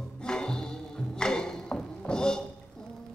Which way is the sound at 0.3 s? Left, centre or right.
Centre.